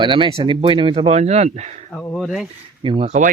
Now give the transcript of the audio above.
Wala may, sa Niboy na may trabaho sunod. Oo, day. Yung mga kaway.